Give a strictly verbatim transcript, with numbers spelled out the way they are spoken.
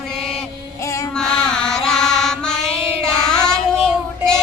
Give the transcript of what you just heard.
રે. મારા મૈડા લૂટે.